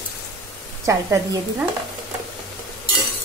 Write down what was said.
চালটা দিয়ে দিলাম।